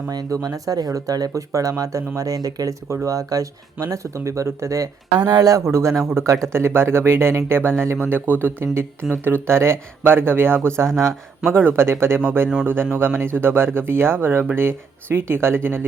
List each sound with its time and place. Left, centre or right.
0.1 s speech: right
2.9 s speech: right
3.8 s speech: right
5.6 s speech: right
8.0 s speech: right
10.8 s speech: centre
11.5 s speech: right